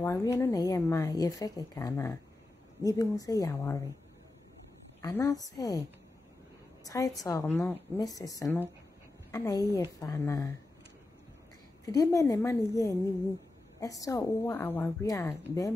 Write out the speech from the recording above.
Awareɛ no na ɛyɛ mmaa yɛ fɛ kɛkɛ anaa? Na yɛbɛhu sɛ yɛaware. Anaasɛ title no, Mrs. no, ana ɛyɛ fɛ anaa? Nti deɛ bɛn na ɛma no yɛ aniwu sɛ wowɔ awareɛ a bɛrima.